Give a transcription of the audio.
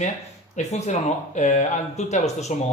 E funzionano tutte allo stesso modo.